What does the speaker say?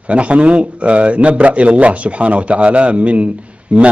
فنحن نبرأ إلى الله سبحانه وتعالى من ما.